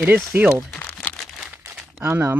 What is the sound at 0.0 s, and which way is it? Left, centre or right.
Speech, right.